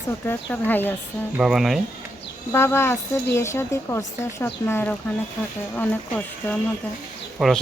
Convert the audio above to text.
ছোট একটা ভাই আছে। বাবা নাই? বাবা আছে, বিয়ে শাদী করছে, সৎ মায়ের ওখানে থাকে। অনেক কষ্ট আমাদের।